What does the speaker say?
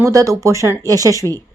मुदत उपोषण यशस्वी.